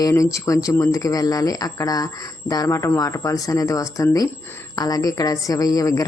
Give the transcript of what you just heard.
నుంచి కొంచెం ముందుకు వెళ్ళాలి. అక్కడ ధర్మఠం వాటర్ ఫాల్స్ అనేది వస్తుంది. అలాగే ఇక్కడ శివయ్య విగ్రహం.